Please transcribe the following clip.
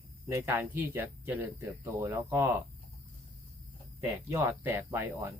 ในการที่จะเจริญเติบโตแล้วก็ แตกยอดแตกใบอ่อน